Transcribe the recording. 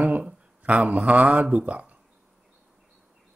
මහා දුකක්.